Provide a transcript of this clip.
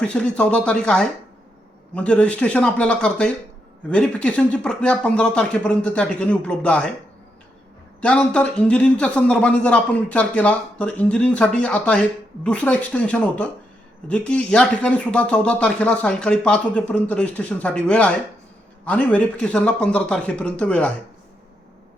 Officially 14 तारीख आहे, म्हणजे रजिस्ट्रेशन आपल्याला करता येईल. व्हेरिफिकेशनची प्रक्रिया 15 तारखेपर्यंत त्या ठिकाणी उपलब्ध आहे. त्यानंतर इंजिनिअरिंगच्या संदर्भाने जर आपण विचार केला तर इंजिनिअरिंगसाठी आता हे दुसरं एक्सटेन्शन होतं, जे की या ठिकाणी सुद्धा 14 तारखेला सायंकाळी 5 वाजेपर्यंत रजिस्ट्रेशनसाठी वेळ आहे आणि व्हेरिफिकेशनला 15 तारखेपर्यंत वेळ आहे.